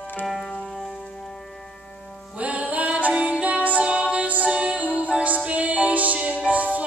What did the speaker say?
Well, I dreamed I saw the silver spaceships.